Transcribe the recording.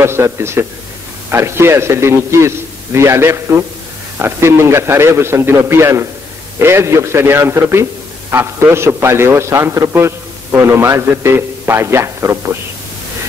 Γλώσσα της αρχαίας ελληνικής διαλέκτου, αυτήν την καθαρεύουσα την οποία έδιωξαν οι άνθρωποι, αυτός ο παλαιός άνθρωπος ονομάζεται παλιάνθρωπος.